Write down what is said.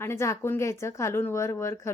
आणि झाकून घ्यायचं, खालून वर वर खालून.